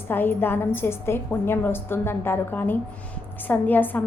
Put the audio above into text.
దానం చేస్తే పుణ్యం వస్తుందంటారు. కానీ సంధ్యా.